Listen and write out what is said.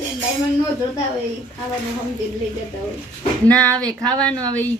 Diamond નો જોતા હોય, ખાવાનું સમજીને લઈ જતા હોય. ના, હવે ખાવાનું હવે ઈ.